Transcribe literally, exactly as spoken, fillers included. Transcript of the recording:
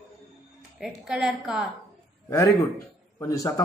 Red colour car. Very good. கொஞ்சம் சத்தம்.